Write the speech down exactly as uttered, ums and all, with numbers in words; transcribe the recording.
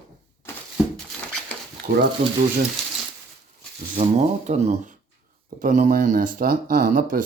Акуратно дуже замотано. То, певно, майонез, так? А, написано.